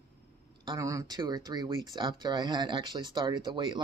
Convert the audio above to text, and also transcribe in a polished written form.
I don't know, 2 or 3 weeks after I had actually started the weight